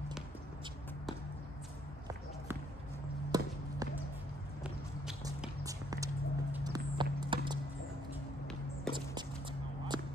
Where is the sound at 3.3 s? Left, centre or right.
Centre.